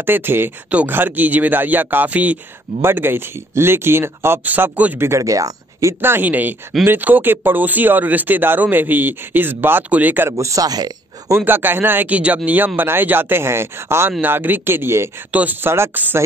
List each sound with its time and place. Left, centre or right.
0.0 s speech: right
2.8 s speech: right
4.9 s speech: right
5.2 s speech: right
5.9 s speech: right
10.3 s speech: right
11.3 s speech: right
14.2 s speech: right
15.9 s speech: right